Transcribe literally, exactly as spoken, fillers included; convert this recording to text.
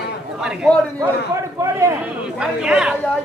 போடு நீ. போடு போடு. ஐயா.